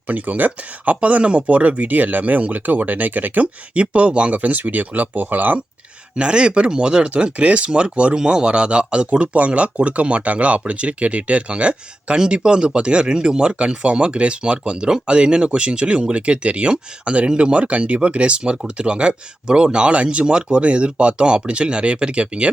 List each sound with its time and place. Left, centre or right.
0.1 s speech: right
3.4 s speech: right
6.1 s speech: right
9.1 s speech: right